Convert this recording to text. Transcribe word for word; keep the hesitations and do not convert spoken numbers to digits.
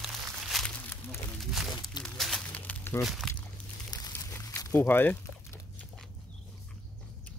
Hmm. ภูผาย.